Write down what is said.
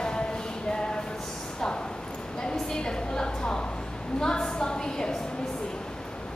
Down, stop. Let me see the pull up tall. Not sloppy hips. Let me see.